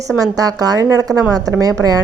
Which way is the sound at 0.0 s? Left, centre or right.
Centre.